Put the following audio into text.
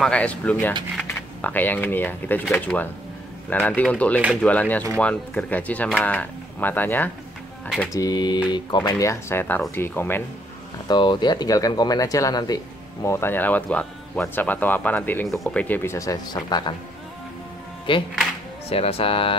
Kayak sebelumnya, pakai yang ini ya, kita juga jual. Nah, nanti untuk link penjualannya semua gergaji sama matanya ada di komen ya, saya taruh di komen, atau dia tinggalkan komen aja lah, nanti mau tanya lewat WhatsApp atau apa, nanti link Tokopedia bisa saya sertakan. Oke, saya rasa